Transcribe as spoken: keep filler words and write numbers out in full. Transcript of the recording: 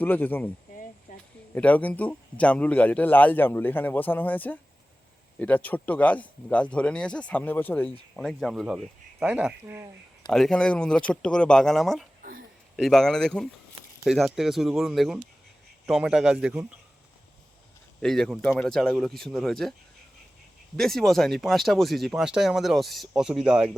তুলেছো তুমি? এটাও কিন্তু জামরুল গাছ, এটা লাল জামরুল, এখানে বসানো হয়েছে। এটা ছোট্ট গাছ, গাছ ধরে নিয়েছে, সামনে বছর এই অনেক জামরুল হবে, তাই না? আর এখানে দেখুন বন্ধুরা, ছোট্ট করে বাগান আমার। এই বাগানে দেখুন, সেই ধার থেকে শুরু করুন, দেখুন টমেটো গাছ দেখুন, এই দেখুন টমেটো চারাগুলো কি সুন্দর হয়েছে। বেশি বসাইনি, পাঁচটা বসিয়েছি, পাঁচটাই আমাদের অসুবিধা হয় একদম।